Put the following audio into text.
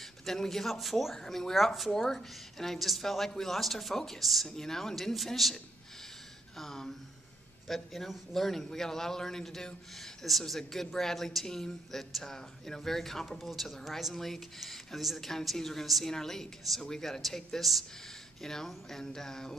But then we give up 4. I mean, we were up 4, and I just felt like we lost our focus, you know, and didn't finish it. But, you know, learning. We got a lot of learning to do. This was a good Bradley team that, you know, very comparable to the Horizon League. And these are the kind of teams we're going to see in our league. So we've got to take this, you know, and